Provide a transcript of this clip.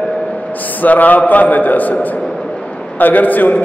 सरापा नजासत है, अगरचे उनकी।